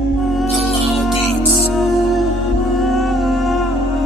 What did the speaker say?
Halal Beats.